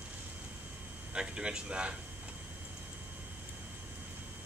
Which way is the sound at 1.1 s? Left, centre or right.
Centre.